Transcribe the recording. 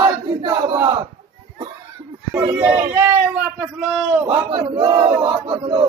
जिंदाबाद। ये वापस लो, वापस लो, वापस लो।